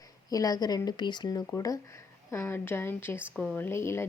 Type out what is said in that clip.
ఇలాగ రెండు పీసులను కూడా జాయింట్ చేసుకోవాలి. ఇలా.